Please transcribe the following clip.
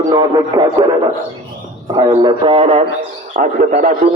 অপেক্ষা করে না। আল্লাহ তাআলা, আজকে তারা।